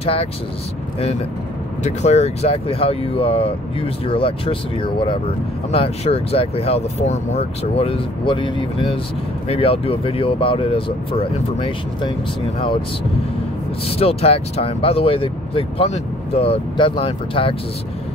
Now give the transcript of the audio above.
Taxes and declare exactly how you used your electricity or whatever. I'm not sure exactly how the form works or what it even is. Maybe I'll do a video about it for an information thing, seeing how it's still tax time. By the way, they punted the deadline for taxes.